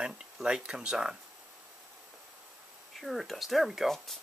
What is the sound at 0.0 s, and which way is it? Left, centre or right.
Speech, centre.